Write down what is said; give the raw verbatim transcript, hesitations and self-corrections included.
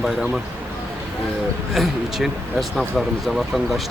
Bayramı için esnaflarımıza, vatandaşlarımıza.